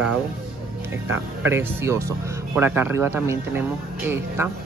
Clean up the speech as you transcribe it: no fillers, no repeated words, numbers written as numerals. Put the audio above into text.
Está precioso. Por acá arriba también tenemos esta.